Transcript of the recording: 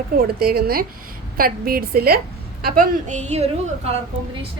കൊടുത്തേക്കുന്നത് കട്ട് ബീഡ്സിൽ. അപ്പം ഈ ഒരു കളർ കോമ്പിനേഷൻ.